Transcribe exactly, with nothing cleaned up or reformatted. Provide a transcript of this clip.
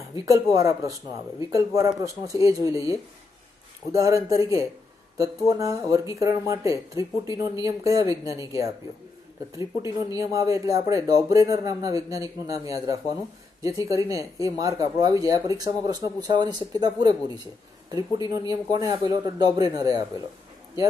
વિકલ્પવાળા પ્રશ્નો આવે. વિકલ્પવાળા પ્રશ્નો છે એ જોઈ લઈએ. ઉદાહરણ તરીકે, તત્વોના વર્ગીકરણ માટે ત્રિપુટીનો નિયમ કયા વૈજ્ઞાનિકે આપ્યો? તો ત્રિપુટીનો નિયમ આવે એટલે આપણે ડોબરેનર નામના વૈજ્ઞાનિકનું નામ યાદ રાખવાનું, જેથી કરીને એ માર્ક આપણો આવી જાય. આ પરીક્ષામાં પ્રશ્ન પૂછાવાની શક્યતા પૂરેપૂરી છે. ત્રિપુટીનો નિયમ કોને આપેલો? તો ડોબરેનરે આપેલો. ત્યાર